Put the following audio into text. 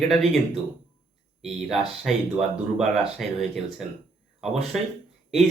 ক্রিকেটারই কিন্তু এই রাজশাহী বা দুর্বার রাজশাহীর হয়ে খেলছেন। অবশ্যই এই।